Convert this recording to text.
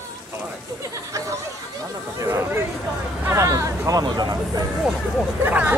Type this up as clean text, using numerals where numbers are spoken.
なんだったっけな。川野じゃなくて。河野。あ、